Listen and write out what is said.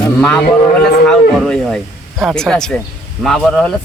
মা বড় হলে ছাও বড়ই হয়। ঠিক আছে, মা বড় হলে।